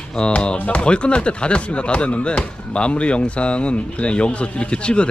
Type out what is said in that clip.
뭐 거의 끝날 때 다 됐습니다. 다 됐는데 마무리 영상은 그냥 여기서 이렇게 찍어야.